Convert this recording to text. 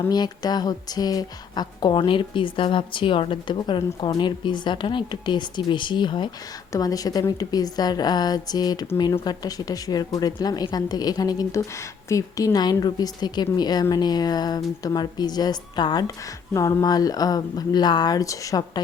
আমি একটা হচ্ছে কর্নের পিৎজা ভাবছি অর্ডার দেবো, কারণ কর্নের পিৎজাটা না একটু টেস্টি বেশিই হয়। তোমাদের সাথে আমি একটু পিৎজার যে মেনু কার্ডটা সেটা শেয়ার করে দিলাম। এখানে কিন্তু 59 রুপিস থেকে মানে তোমার pizza start, normal, large সবটাই।